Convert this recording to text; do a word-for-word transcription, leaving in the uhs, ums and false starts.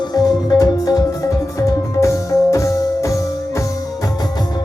(no speech)